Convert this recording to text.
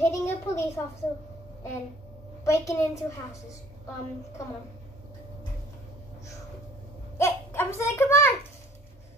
Hitting a police officer and breaking into houses. Come on. Hey, I'm saying come on!